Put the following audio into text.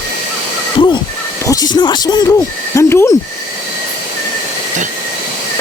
Bro, boses ng aswang, bro. Nandun.